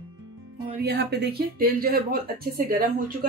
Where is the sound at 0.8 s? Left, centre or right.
Right.